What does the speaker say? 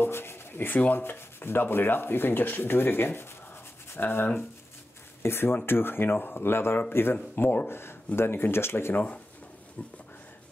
If you want to double it up, you can just do it again. And if you want to, lather up even more, then you can just like,